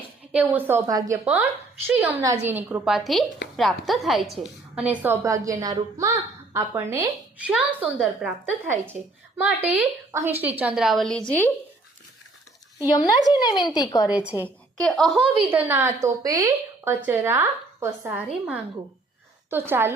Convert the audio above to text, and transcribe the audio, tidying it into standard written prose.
એવું સૌભાગ્ય પણ શ્રી યમુનાજીની કૃપાથી પ્રાપ્ત થાય છે અને સૌભાગ્યના રૂપમાં આપણને શ્યામ સુંદર પ્રાપ્ત થાય છે. માટે અહીં શ્રી ચંદ્રાવલીજી યમુનાજીને વિનંતી કરે છે કે અહો વિધના તોપે અચરા પસારી માંગુ. તો ચાલો.